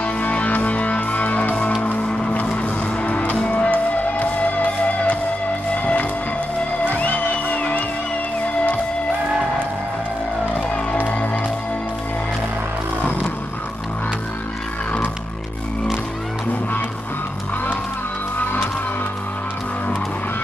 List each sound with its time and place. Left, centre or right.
0.0 s music: left
2.0 s music: left
2.6 s music: left
6.9 s music: left
11.0 s music: left
18.4 s music: left